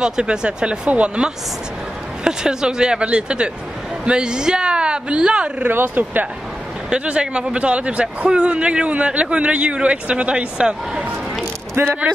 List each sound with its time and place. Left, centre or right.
0.0 s speech: centre
5.7 s speech: right
6.9 s a man's voice: centre
11.7 s speech: right